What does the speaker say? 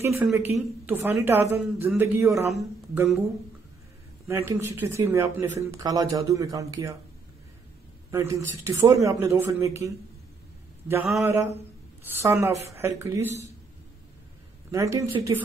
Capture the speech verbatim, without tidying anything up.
तीन फिल्में की, तूफानी टार्ज़न, जिंदगी और हम, गंगू। Nineteen sixty three में आपने फिल्म काला जादू में काम किया। Nineteen sixty four में आपने दो फिल्में की, जहां आरा, सन ऑफ हरक्यूलिस।